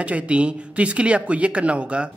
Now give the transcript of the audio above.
चाहती हैं तो इसके लिए आपको ये करना होगा।